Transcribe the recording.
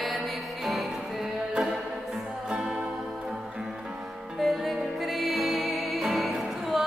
Dijiste al empezar, el Cristo.